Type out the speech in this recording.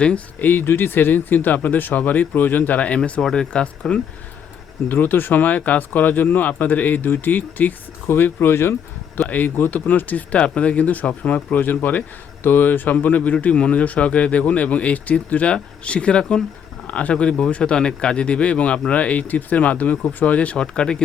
এই দুইটি সেটিংস কিন্তু আপনাদের সবারই প্রয়োজন যারা এমএস ওয়ার্ডের কাজ করেন। দ্রুত সময়ে কাজ করার জন্য আপনাদের এই দুইটি ট্রিক্স খুবই প্রয়োজন। তো এই গুরুত্বপূর্ণ টিপসটা আপনাদের কিন্তু সবসময় প্রয়োজন পড়ে। তো সম্পূর্ণ ভিডিওটি মনোযোগ সহকারে দেখুন এবং এই টিপস দুটা শিখে রাখুন। আশা করি ভবিষ্যতে অনেক কাজে দিবে এবং আপনারা এই টিপসের মাধ্যমে খুব সহজে শর্টকাটে।